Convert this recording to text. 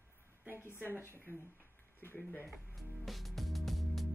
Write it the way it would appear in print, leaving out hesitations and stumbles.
Thank you so much for coming. It's a good day.